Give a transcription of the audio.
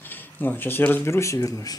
Ладно, сейчас я разберусь и вернусь.